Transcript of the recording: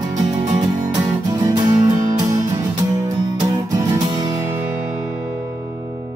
(no speech)